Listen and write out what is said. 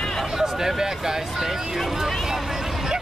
Stand back, guys. Thank you.